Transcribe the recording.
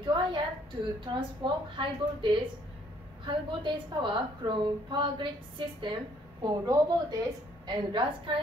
Required to transform high voltage power from power grid system for low voltage and large current.